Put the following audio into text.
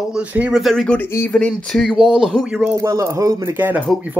Here, a very good evening to you all. I hope you're all well at home, and again, I hope you've